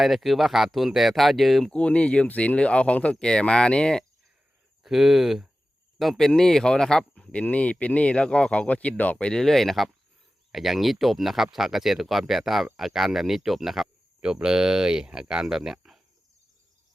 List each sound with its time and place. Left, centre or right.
0.0 s speech: centre
1.7 s speech: left
4.8 s speech: centre
7.3 s speech: left
9.3 s speech: centre
14.2 s speech: centre